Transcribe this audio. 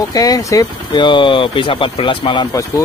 Oke, sip. Yo, bisa 14 malam bosku.